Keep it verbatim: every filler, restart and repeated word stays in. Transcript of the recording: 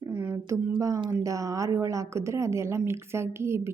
ತುಂಬ ಒಂದು ಆರು ಏಳು ಹಾಕಿದ್ರೆ ಅದೆಲ್ಲ ಮಿಕ್ಸಾಗಿ.